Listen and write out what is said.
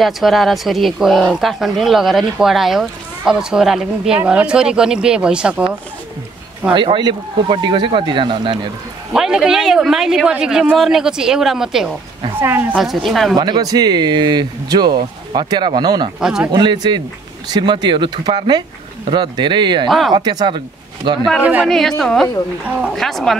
छोरा र छोरीको काठमाडौँ लगेर नि पढायो। अब छोराले पनि बिहे गर्यो, छोरीको नि बिहे भइसक्यो। अहिलेको पट्टिको चाहिँ कतिजना हो नानीहरू? अहिलेको यही माइलीपट्टिको यो मर्नेको चाहिँ एउटा मात्रै हो। हजुर, भनेपछि जो हत्यारा भनौँ न, उनले चाहिँ श्रीमतीहरू थुपार्ने र धेरै अत्याचार गर्ने पनि यस्तो हो। खास।